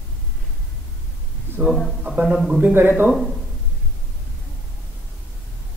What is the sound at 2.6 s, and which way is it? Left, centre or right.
Speech, right.